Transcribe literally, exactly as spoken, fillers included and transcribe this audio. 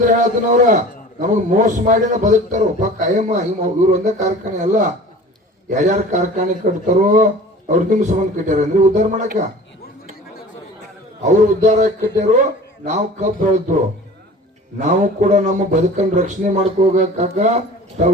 ಹೇಳ್ತಾನವ್ರ ನಮಗ್ ಮೋಸ ಮಾಡಿನ ಬದುಕ್ತಾರೋ ಒಬ್ಬ ಕಾಯಮ್ಮ. ಇವ್ರು ಒಂದೇ ಕಾರ್ಖಾನೆ ಅಲ್ಲ, ಯಾರ್ಯಾರ ಕಾರ್ಖಾನೆ ಕಟ್ತಾರೋ ಅವ್ರು ನಿಮ್ಮ ಸಂಬಂಧ ಕಟ್ಟ್ಯಾರ ಅಂದ್ರೆ ಉದ್ಧಾರ ಮಾಡಕ. ಅವ್ರು ಉದ್ಧಾರ ಕಟ್ಟ್ಯಾರೋ, ನಾವು ಕಬ್ಬು ಬೆಳೆದ್ರು. ನಾವು ಕೂಡ ನಮ್ಮ ಬದುಕನ್ನು ರಕ್ಷಣೆ ಮಾಡ್ಕೋಬೇಕಾಕ. ತಾವು.